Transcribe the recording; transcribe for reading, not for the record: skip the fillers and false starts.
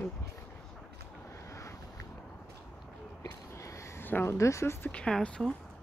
So this is the castle.